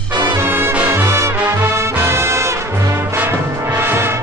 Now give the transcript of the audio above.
(no speech)